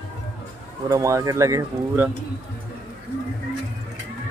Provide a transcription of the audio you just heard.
पूरा मार्केट लगे है पूरा।